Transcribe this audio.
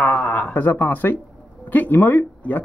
Faisait penser. Ok, il m'a eu. Il a